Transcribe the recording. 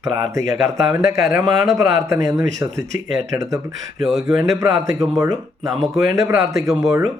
പ്രാർത്ഥിക്കുക. കർത്താവിൻ്റെ കരമാണ് പ്രാർത്ഥനയെന്ന് വിശ്വസിച്ച് ഏറ്റെടുത്ത് രോഗിക്ക് വേണ്ടി പ്രാർത്ഥിക്കുമ്പോഴും നമുക്ക് വേണ്ടി പ്രാർത്ഥിക്കുമ്പോഴും.